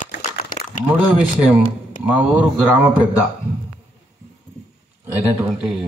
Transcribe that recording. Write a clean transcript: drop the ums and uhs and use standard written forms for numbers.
మూడో విషయం, మా ఊరు గ్రామ పెద్ద అయినటువంటి